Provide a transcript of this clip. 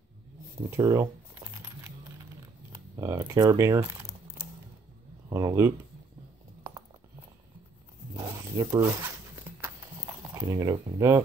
material. Carabiner on a loop. Zipper, getting it opened up.